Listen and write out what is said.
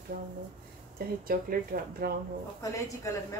Brown हो, चाहे chocolate brown हो, और कलेजी कलर में।